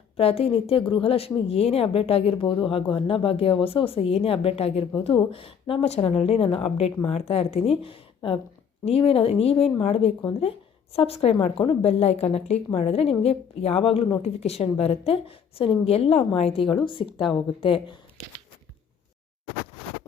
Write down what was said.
ಪ್ರತಿನಿತ್ಯ ಗೃಹಲಕ್ಷ್ಮಿ ಏನೇ ಅಪ್ಡೇಟ್ ಆಗಿರ್ಬೋದು ಹಾಗೂ ಅನ್ನಭಾಗ್ಯ ಹೊಸ ಹೊಸ ಏನೇ ಅಪ್ಡೇಟ್ ಆಗಿರ್ಬೋದು, ನಮ್ಮ ಚಾನಲಲ್ಲಿ ನಾನು ಅಪ್ಡೇಟ್ ಮಾಡ್ತಾ ಇರ್ತೀನಿ. ನೀವೇನು ಮಾಡಬೇಕು ಅಂದರೆ, ಸಬ್ಸ್ಕ್ರೈಬ್ ಮಾಡಿಕೊಂಡು ಬೆಲ್ ಐಕನ್ನ ಕ್ಲಿಕ್ ಮಾಡಿದ್ರೆ ನಿಮಗೆ ಯಾವಾಗಲೂ ನೋಟಿಫಿಕೇಷನ್ ಬರುತ್ತೆ. ಸೊ ನಿಮಗೆಲ್ಲ ಮಾಹಿತಿಗಳು ಸಿಗ್ತಾ ಹೋಗುತ್ತೆ.